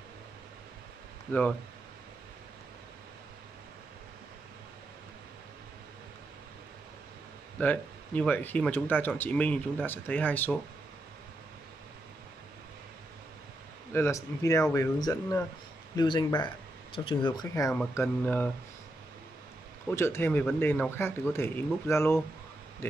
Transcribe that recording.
Rồi. Đấy, như vậy khi mà chúng ta chọn chị Minh thì chúng ta sẽ thấy hai số. Đây là video về hướng dẫn lưu danh bạ. Trong trường hợp khách hàng mà cần hỗ trợ thêm về vấn đề nào khác thì có thể inbox Zalo.